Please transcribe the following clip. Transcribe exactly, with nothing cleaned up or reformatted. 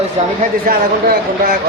আমি খাইতেছি আধা ঘন্টা, এক ঘন্টা।